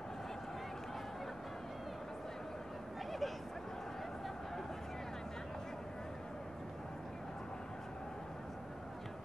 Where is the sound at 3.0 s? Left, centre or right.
Centre.